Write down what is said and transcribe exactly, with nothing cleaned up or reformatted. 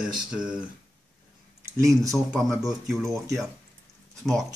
Linsoppa med Bhut Jolokia. Smak.